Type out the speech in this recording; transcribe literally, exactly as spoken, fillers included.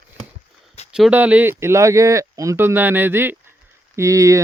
చూడాలి ఇలాగే ఉంటుందా అనేది ఈ.